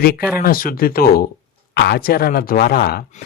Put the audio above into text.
త్రికరణ శుద్ధితో ఆచరణ ద్వారా.